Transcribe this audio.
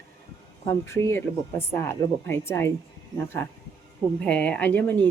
ความเครียดระบบประสาท ระบบหายใจนะคะ ภูมิแพ้อัญมณี